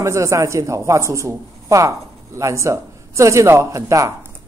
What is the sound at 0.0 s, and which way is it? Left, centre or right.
Speech, right.